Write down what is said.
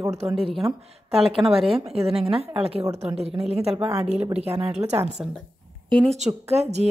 കൊടുത്തുകൊണ്ടിരിക്കണം. തിളയ്ക്കണ വരെയും ഇതിനിങ്ങനെ ഇളക്കി കൊടുത്തുകൊണ്ടിരിക്കണം. ഇല്ലെങ്കിൽ ചിലപ്പോൾ അടിയിൽ പിടിക്കാനായിട്ടുള്ള ചാൻസ് ഉണ്ട്. ഇനി ചുക്ക്,